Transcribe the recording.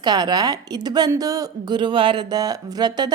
ನಮಸ್ಕಾರ. ಇದು ಬಂದು ಗುರುವಾರದ ವ್ರತದ.